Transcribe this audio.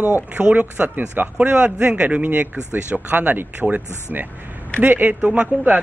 の強力さっていうんですか、これは前回ルミネ X と一緒、かなり強烈っすね。で、まあ、今回。